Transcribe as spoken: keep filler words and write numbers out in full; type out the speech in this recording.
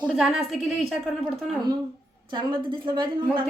कुठं जाणं असलं की लय विचार करणं पडतो ना. मग चांगलं तर दिसलं पाहिजे ना. मग.